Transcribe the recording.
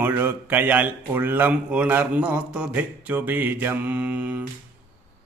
മുഴുക്കയാൽ ഉള്ളം ഉണർന്നു സ്തുതിച്ചു ബീജം.